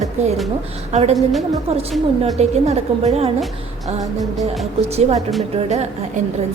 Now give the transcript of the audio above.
നടക്കുകയായിരുന്നു. അവിടെ നിന്ന് നമ്മൾ കുറച്ച് മുന്നോട്ടേക്ക് നടക്കുമ്പോഴാണ് നമ്മുടെ കൊച്ചി വാട്ടർ മെട്രോയുടെ എൻട്രൻസ്.